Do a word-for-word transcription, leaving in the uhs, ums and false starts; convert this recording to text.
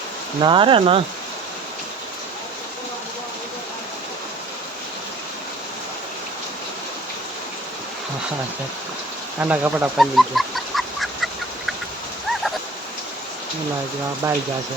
ના રે ના. આના કપડા પલ્લી ગયા. ઓલા બહાર ગયા છે.